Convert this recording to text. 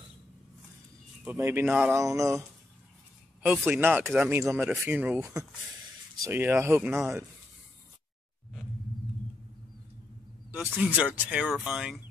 But maybe not, I don't know. Hopefully not, because that means I'm at a funeral. So yeah, I hope not. Those things are terrifying.